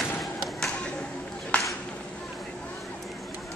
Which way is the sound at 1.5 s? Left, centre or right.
Centre.